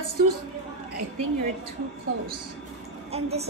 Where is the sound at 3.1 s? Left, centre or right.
Centre.